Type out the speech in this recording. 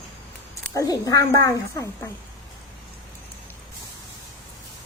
กระถินข้างบ้านค่ะใส่ไป